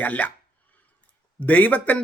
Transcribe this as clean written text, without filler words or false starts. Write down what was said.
അല്ല. ദൈവത്തിന്റെ.